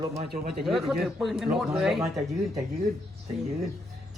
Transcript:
หลบหน่อย หลบหน่อย ใจยืน เขาถือปืนกันหมดเลย หลบหน่อย ใจยืน ใจยืน ใจยืน